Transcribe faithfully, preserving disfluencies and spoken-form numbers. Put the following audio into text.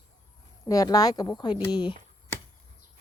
แดดร้ายก็บ่ค่อยดี